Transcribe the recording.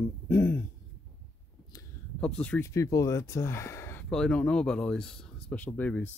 Helps us reach people that probably don't know about all these special babies.